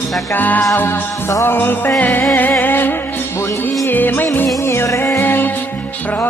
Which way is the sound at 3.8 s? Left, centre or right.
Left.